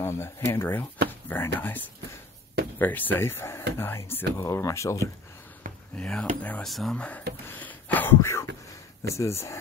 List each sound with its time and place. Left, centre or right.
0.0 s speech: left
5.9 s speech: centre
6.6 s speech: centre
7.0 s speech: centre; by 9.6 s left